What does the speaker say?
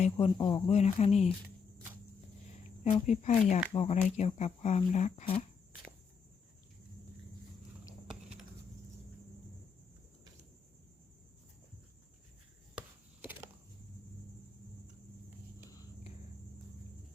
คนออกด้วยนะคะนี่ แล้วพี่ไพ่อยากบอกอะไรเกี่ยวกับความรักคะ